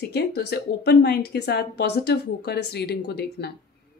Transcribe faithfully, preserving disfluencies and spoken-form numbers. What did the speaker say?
ठीक है, तो इसे ओपन माइंड के साथ पॉजिटिव होकर इस रीडिंग को देखना है।